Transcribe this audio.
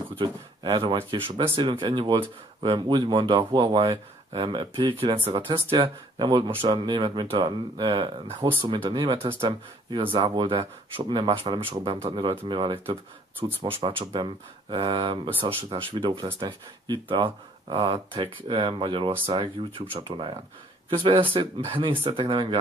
Úgyhogy erről majd később beszélünk. Ennyi volt úgymond a Huawei P9-nek a tesztje. Nem volt most olyan német, hosszú, mint a német tesztem igazából, de sok minden más már nem is fogok bemutatni rajta, mivel a legtöbb cucc most már csak összehasonlítási videók lesznek itt a Tech Magyarország YouTube csatornáján. Közben ezt néztetek, nem.